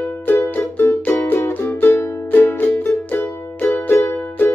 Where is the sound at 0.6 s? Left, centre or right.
Left.